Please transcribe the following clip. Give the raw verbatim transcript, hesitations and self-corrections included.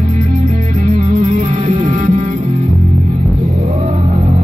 (no speech)